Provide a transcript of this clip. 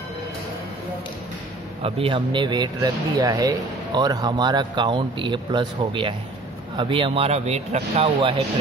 अभी हमने वेट रख दिया है और हमारा काउंट ये प्लस हो गया है। अभी हमारा वेट रखा हुआ है।